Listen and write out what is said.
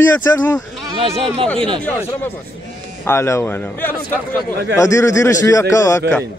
100,000. مازال ما بغيناش. على وأنا ديروا شوية هكا وهكا.